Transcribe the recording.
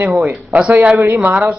होय, असं यावेळी महाराष्ट्र.